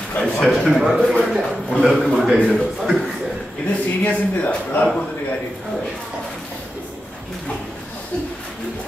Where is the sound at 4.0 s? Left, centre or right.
Left.